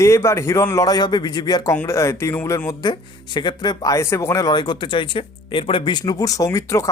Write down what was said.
দেব আর হিরণ লড়াই হবে বিজেপি আর কংগ্রেস তৃণমূলের মধ্যে, সেক্ষেত্রে আইএসএফ ওখানে লড়াই করতে চাইছে। এরপরে বিষ্ণুপুর সৌমিত্র।